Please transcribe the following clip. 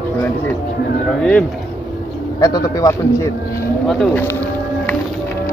Jalan disit. Bismillahirrahmanirrahim. Tutupi watu disit. Watu.